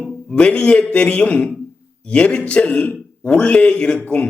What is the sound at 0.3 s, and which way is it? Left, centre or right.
A man's voice, centre.